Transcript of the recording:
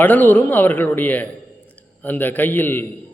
வடலூரும் அவர்களுடைய அந்த கையில்.